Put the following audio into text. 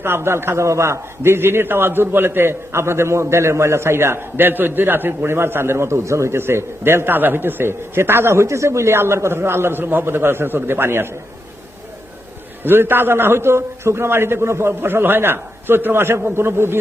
আবদাল খাজা বাবা জিনের তাওয়াজ্জুর বলেতে আপনাদের দেলের ময়লা ছাইরা দেল 14 রাত্রির পূর্ণিমার চাঁদের মতো উজ্জ্বল হইতেছে, দেল তাজা হইতেছে। সে তাজা হইতেছে বলে আল্লাহর কথা শুনে আল্লাহ রসুল মহব্বত করার চোখ দিয়ে পানি আসে। যদি তাজা না হইতো, শুকনো মাটিতে কোনো ফসল হয় না, চৈত্র মাসে কোনো।